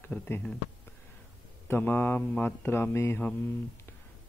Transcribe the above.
करते हैं। तमाम मात्रा में हम।